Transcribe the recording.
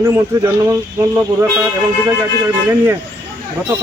মন্ত্রী জয়ন্তমল্ল বড়ুয়া স্যার এবং বিভাগীয় আধিকারিক মেনে নিয়ে গত।